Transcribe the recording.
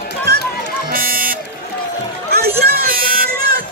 Ọ̀yọ́.